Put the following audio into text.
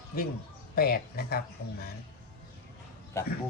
วิ่ง8นะครับลุงหมาน จับคู่